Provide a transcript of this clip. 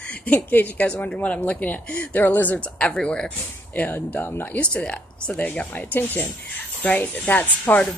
In case you guys are wondering what I'm looking at, there are lizards everywhere, and I'm not used to that. So they got my attention, right? That's part of